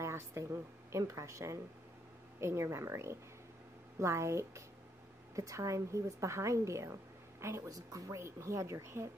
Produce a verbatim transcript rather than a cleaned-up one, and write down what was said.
Lasting impression in your memory. Like the time he was behind you and it was great and he had your hip.